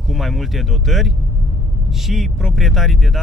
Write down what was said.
cu mai multe dotări și proprietarii de